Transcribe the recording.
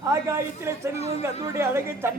ஆகாயத்திலே செல்வோங்க அதனுடைய அழகை.